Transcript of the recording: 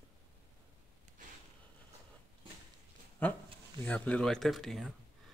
Oh, we have a little activity here.